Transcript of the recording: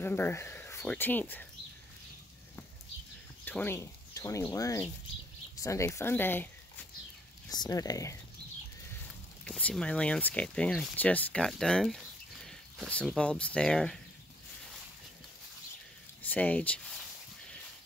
November 14th, 2021, Sunday fun day, snow day. You can see my landscaping. I just got done. Put some bulbs there. Sage.